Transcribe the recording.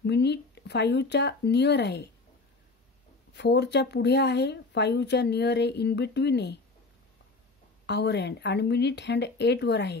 Minute फाईव्हच्या near आहे, फोरच्या पुढे आहे, फाईव्हच्या नियर आहे, इन बिटवीन आहे आवर हँड आणि मिनिट हँड एटवर आहे.